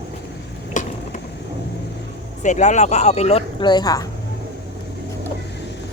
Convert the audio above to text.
เสร็จแล้วเราก็เอาไปลดเลยค่ะ